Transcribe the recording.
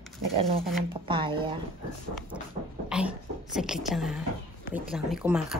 Nag-ano ko ng papaya. Ay, saglit lang ha. Wait lang, may kumakatok.